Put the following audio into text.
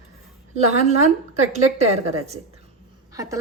लहान लहान कटलेट तयार करायचे. हाताला.